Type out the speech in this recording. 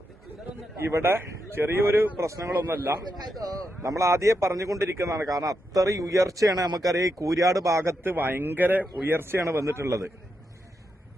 ഇവിടെ ചെറിയൊരു പ്രശ്നങ്ങളൊന്നുമല്ല, നമ്മൾ ആദ്യമേ പറഞ്ഞുകൊണ്ടിരിക്കുന്നതാണ്. കാരണം അത്രയും ഉയർച്ചയാണ്. നമുക്കറിയാം, ഈ കൂരിയാട് ഭാഗത്ത് ഭയങ്കര ഉയർച്ചയാണ് വന്നിട്ടുള്ളത്.